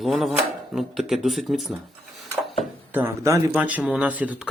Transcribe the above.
Нейлонова, ну, таке досить міцна. Так, далі бачимо, у нас є тут.